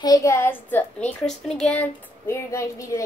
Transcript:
Hey guys, it's me Crispin again. We are going to be doing